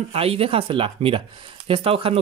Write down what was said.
Ahí déjasela, mira, esta hoja no.